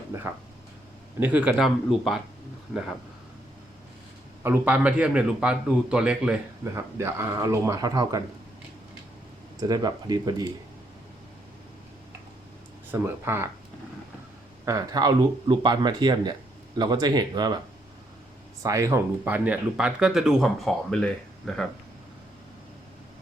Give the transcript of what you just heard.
นะครับ อันนี้คือกันดั้มลูปัสนะครับ เอาลูปัสมาเทียบเนี่ยลูปัสดูตัวเล็กเลยนะครับ เดี๋ยวเอาลงมาเท่าๆกัน จะได้แบบพอดีพอดี เสมอภาค ถ้าเอาลูปัสมาเทียบเนี่ย เราก็จะเห็นว่าแบบไซส์ของลูปัสเนี่ยลูปัสก็จะดูผอมๆไปเลยนะครับ